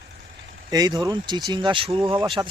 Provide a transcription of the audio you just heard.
এই ধরুন চিচিঙ্গা শুরু হওয়ার সাথে